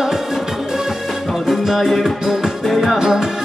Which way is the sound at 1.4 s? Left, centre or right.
Centre.